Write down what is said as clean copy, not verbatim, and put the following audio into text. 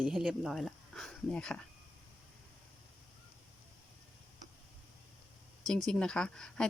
ให้เรียบร้อยแล้วเนี่ยค่ะ จริงๆนะคะให้